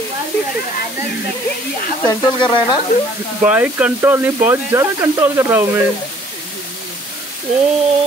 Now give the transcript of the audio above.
Control कर रहा है ना भाई? कंट्रोल नहीं, बहुत ज्यादा कंट्रोल कर रहा हूँ मैं। ओ।